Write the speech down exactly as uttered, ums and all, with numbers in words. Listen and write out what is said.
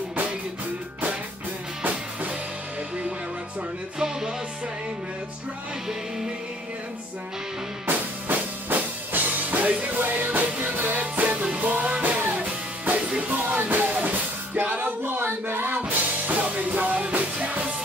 The way you did back then. Everywhere I turn, it's all the same. It's driving me insane. Lazy way you lick your lips in the morning makes me horny. Gotta warn them. Tell me, darling, did you